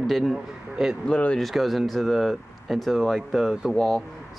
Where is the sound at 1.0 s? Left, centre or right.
Left.